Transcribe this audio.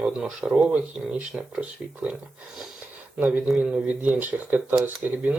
Одношарове хімічне просвітлення. На відміну від інших китайських біноклів,